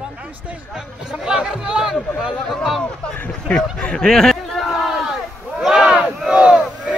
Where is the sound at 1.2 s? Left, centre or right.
Centre.